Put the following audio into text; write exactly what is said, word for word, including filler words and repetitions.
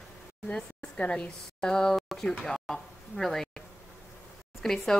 This is gonna be so cute, y'all. Really. It's gonna be so